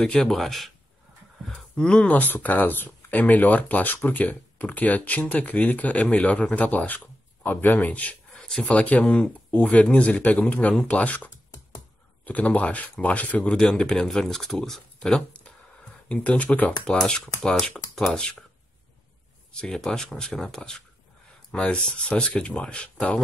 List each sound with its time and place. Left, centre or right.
0.0 s speech: centre
1.5 s speech: centre
8.3 s a sound: centre
8.7 s speech: centre
19.5 s speech: centre